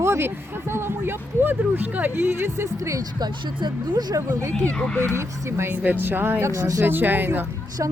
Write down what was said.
Сказала моя подружка і сестричка, що це дуже великий оберіг сімейний. Звичайно, Так що звичайно.